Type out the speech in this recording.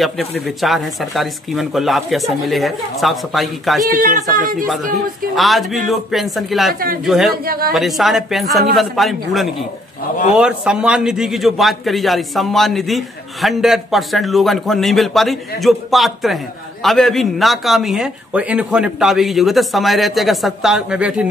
अपने अपने विचार हैं, सरकारी स्कीमन को लाभ कैसे मिले है, साफ सफाई की का स्थिति है, सबने अपनी बात रखी। आज भी लोग पेंशन के लिए जो है परेशान है, पेंशन नहीं बन पा रही बूढ़न की। और सम्मान निधि की जो बात करी जा रही, सम्मान निधि 100% लोगन को नहीं मिल पा रही जो पात्र हैं। अब अभी नाकामी है और इनको निपटावे की जरूरत है। समय रहते अगर सत्ता में बैठे।